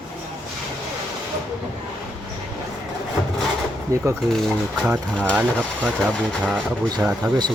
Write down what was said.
นี่ก็คือคาถานะครับคาถาบูชาท้าวเวส